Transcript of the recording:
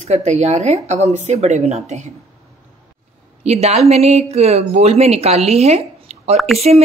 इसका तैयार है। अब हम इससे बड़े बनाते हैं। ये दाल मैंने एक बोल में निकाल ली है और इसे मैं